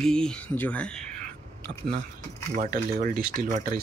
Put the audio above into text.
भी जो है अपना water level, distil water.